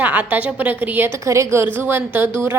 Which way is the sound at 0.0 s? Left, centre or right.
Centre.